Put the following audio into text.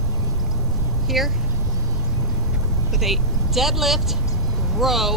Here with a deadlift row.